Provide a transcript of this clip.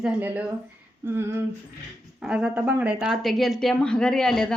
झालेलं. आज आता बांगड्या आहेत. आत्या गेलत्या, महागारी आल्या.